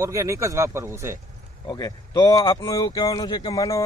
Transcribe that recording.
Organic જ વાપરવું છે. ઓકે, તો આપનું એવું કહેવાનું છે કે માનો.